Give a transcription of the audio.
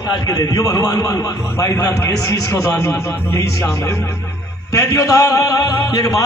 काट के दे दियो भगवान को। भाई इतना शीश को दान, यही श्याम है, दे दियो दान। एक बात।